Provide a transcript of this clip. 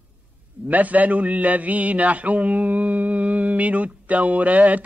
مثل الذين حملوا التوراة.